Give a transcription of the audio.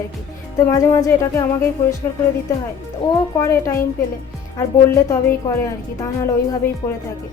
আর কি। তো মাঝে মাঝে এটাকে আমাকেই পরিষ্কার করে দিতে হয়। ও করে টাইম পেলে, আর বললে তবেই করে আর কি, তা নাহলে ওইভাবেই পড়ে থাকে।